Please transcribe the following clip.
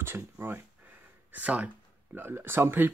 Right. So, some people.